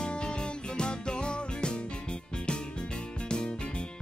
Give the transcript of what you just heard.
Arms of my darling.